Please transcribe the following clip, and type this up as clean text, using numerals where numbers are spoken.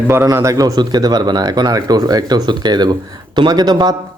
ভরা না থাকলে ওষুধ খেতে পারবে না। এখন আরেকটা ওষুধ খেয়ে দেবো। তোমাকে তো ভাত।